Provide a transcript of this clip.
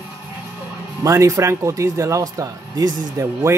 Manny Franco Teams the Lobster. This is the way.